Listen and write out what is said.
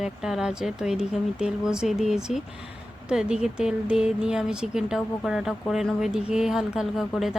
একটা আছে। তো এদিকে আমি তেল বসিয়ে দিয়েছি। তো এদিকে তেল দিয়ে নিয়ে আমি চিকেনটাও পকোড়াটা করে নেবো এদিকে হালকা হালকা করে।